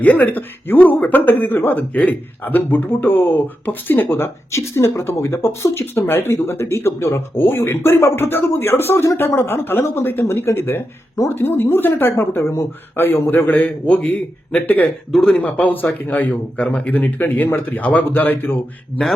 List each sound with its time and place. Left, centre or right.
0.0 s speech: left
10.2 s speech: left
13.1 s speech: left
13.8 s a man's voice: centre
14.7 s a man's voice: left
15.1 s a man's voice: centre
15.4 s a man's voice: left